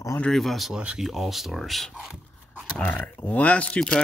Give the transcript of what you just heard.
Andrei Vasilevskiy All-Stars. All right, last two packs.